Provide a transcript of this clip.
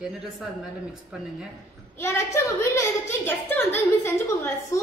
ஜெனரஸாக அது மேலே மிக்ஸ் பண்ணுங்க. யாராச்சும் உங்க வீட்டில் ஏதாச்சும் கெஸ்ட் வந்து இந்த மாதிரி செஞ்சு கொடுங்க.